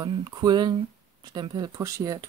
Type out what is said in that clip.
Einen coolen Stempel pochiert.